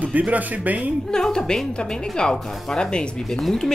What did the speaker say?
Do Bieber eu achei bem... Não, tá bem legal, cara. Parabéns, Bieber. Muito